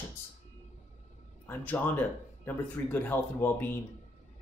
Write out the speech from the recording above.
I'm Jonda, number 3, good health and well-being.